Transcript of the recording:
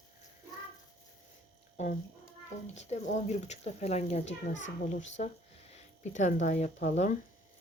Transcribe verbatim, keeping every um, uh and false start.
on, on ikide, on bir buçukta falan gelecek nasip olursa. Bir tane daha yapalım.